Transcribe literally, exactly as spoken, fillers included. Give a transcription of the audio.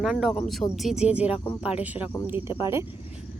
নানান রকম সবজি যে যেরকম পারে সেরকম দিতে পারে।